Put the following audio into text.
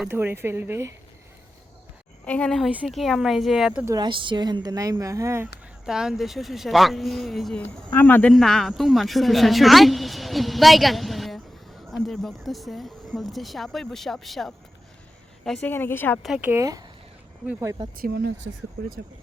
ধরে ফেলবে। এখানে হয়েছে কি, আমরা এই যে এত দূর আসছি ওইখান থেকে নাইমা, হ্যাঁ, তা আমাদের শ্বশুর শাশুড়ি এই যে আমাদের না, তোমার শ্বশুর শাশুড়ি। বাইগান। আমাদের বক্তছে, বলছে সাপ হইব, সাপ সাপ। এখানে কি সাপ থাকে? খুবই ভয় পাচ্ছি, মনে হচ্ছে আজকে পড়ে যাবো।